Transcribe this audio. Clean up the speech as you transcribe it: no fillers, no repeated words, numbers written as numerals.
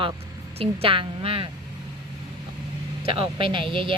จริงจังมาก จะออกไปไหนเยอะแยะ